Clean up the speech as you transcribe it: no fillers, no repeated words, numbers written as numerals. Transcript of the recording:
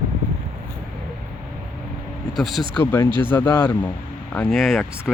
I to wszystko będzie za darmo, a nie jak w sklepie.